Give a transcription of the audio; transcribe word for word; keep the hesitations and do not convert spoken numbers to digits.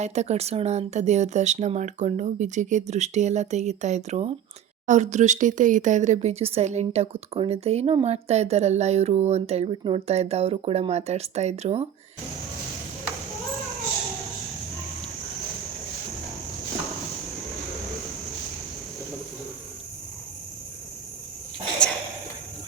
ತಾಯ್ತ ಕಟ್ಸೋಣ ಅಂತ ದೇವ್ರ ದರ್ಶನ ಮಾಡಿಕೊಂಡು ಬಿಜಿಗೆ ದೃಷ್ಟಿ ಎಲ್ಲ ತೆಗಿತಾ ಇದ್ರು. ಅವ್ರ ದೃಷ್ಟಿ ತೆಗಿತಾ ಇದ್ರೆ ಬಿಜು ಸೈಲೆಂಟಾಗಿ ಕುತ್ಕೊಂಡಿದ್ದ. ಏನೋ ಮಾಡ್ತಾ ಇದ್ದಾರಲ್ಲ ಇವರು ಅಂತ ಹೇಳ್ಬಿಟ್ಟು ನೋಡ್ತಾ ಇದ್ದ. ಅವರು ಕೂಡ ಮಾತಾಡಿಸ್ತಾ ಇದ್ರು.